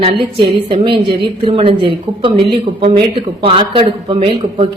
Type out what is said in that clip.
Nallicheri, Semmancheri, Thirumanancheri, Kuppam, Nellikuppam, Mettukuppam, Arcot Kuppam, Melkuppam,